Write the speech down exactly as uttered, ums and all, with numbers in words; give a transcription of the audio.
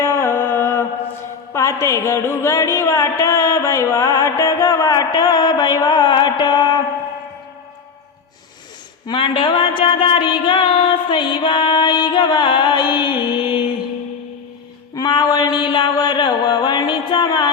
पाते गडुगडी वाट by what ग वाट बाई वाट. मांडवाच्या दारी ग सईबाई ग बाई, मावळणीला वर वळणीचा.